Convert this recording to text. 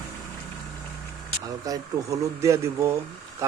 হালকা একটু হলুদ দিয়ে দিব।